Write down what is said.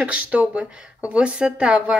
Чтобы высота